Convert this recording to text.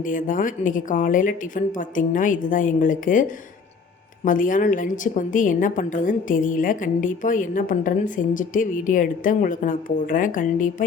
தான் இன்றைக்கி காலையில் டிஃபன் பார்த்திங்கன்னா இதுதான் எங்களுக்கு. மதியானம் லஞ்சுக்கு வந்து என்ன பண்ணுறதுன்னு தெரியல. கண்டிப்பாக என்ன பண்ணுறேன்னு செஞ்சுட்டு வீடியோ எடுத்து உங்களுக்கு நான் போடுறேன். கண்டிப்பாக.